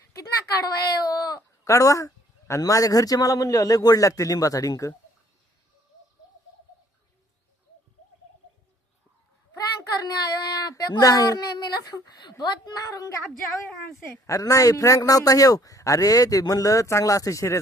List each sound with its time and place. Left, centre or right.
0.1 s a sound: left
1.7 s a man's voice: left
9.6 s speech: left
14.3 s a man's voice: left